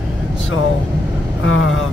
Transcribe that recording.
So.